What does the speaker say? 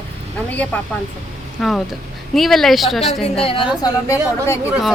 ನಮಗೆ ಪಾಪ ಅನ್ಸುತ್ತೆ. ಹೌದು, ನೀವೆಲ್ಲ ಎಷ್ಟು ವರ್ಷದಿಂದ? ಸರ್ಕಾರದಿಂದ ಏನಾದ್ರು ಸೌಲಭ್ಯ ಕೊಡಬೇಕು.